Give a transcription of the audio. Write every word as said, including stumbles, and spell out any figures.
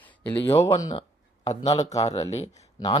ಇಲ್ಲಿ ಯೋವನ್ ಹದಿನಾಲ್ಕು ಆರರಲ್ಲಿ ನಾನು.